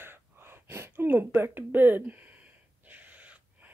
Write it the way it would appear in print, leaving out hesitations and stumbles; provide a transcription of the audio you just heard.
I'm going back to bed.